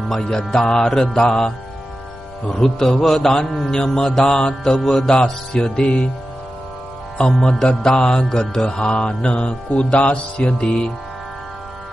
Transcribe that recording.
मयदारदा हृतवदान्यमदा तव दास्य दे अमददा गदहान कुदास्य दे.